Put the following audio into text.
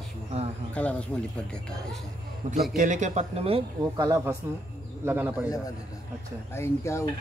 हाँ। काला भस्म लिपट देता है ऐसे। मतलब केले के पत्ते में वो काला भस्म लगाना पड़ेगा। लगा देता है। अच्छा। और इनका।